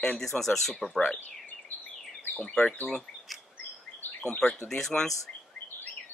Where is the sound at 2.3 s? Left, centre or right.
Left.